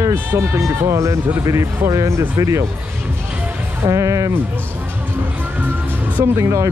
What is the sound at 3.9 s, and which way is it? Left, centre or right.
Speech, right.